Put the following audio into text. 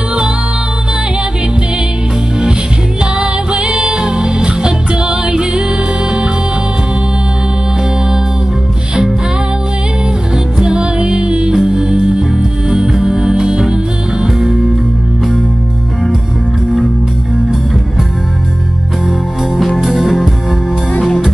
Are my everything, and I will adore you. I will adore you.